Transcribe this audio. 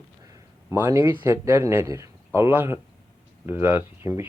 Manevi setler nedir? Allah rızası için bir